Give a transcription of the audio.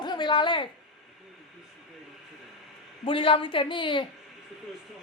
ครึ่งเวลาแรก บุรีรัมย์ยูไนเต็ดนี่